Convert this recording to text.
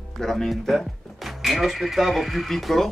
Veramente. Me lo aspettavo più piccolo.